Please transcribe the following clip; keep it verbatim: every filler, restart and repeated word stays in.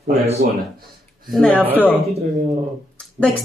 Παρεργόνα. Ναι, αυτό. Κίτρινο. Εντάξει.